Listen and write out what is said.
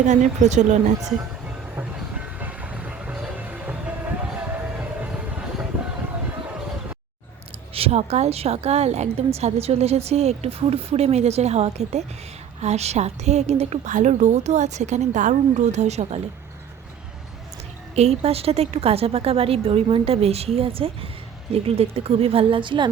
গানের প্রচলন আছে। সকাল সকাল একদম ছাদে চলে এসেছি একটু ফুরফুরে মেজাজের হাওয়া খেতে, আর সাথে কিন্তু একটু ভালো রোদও আছে এখানে, দারুণ রোদ হয় সকালে। এই পাশটাতে একটু কাঁচা পাকা বাড়ির পরিমাণটা বেশিই আছে, যেগুলো দেখতে খুবই ভালো লাগছিলো।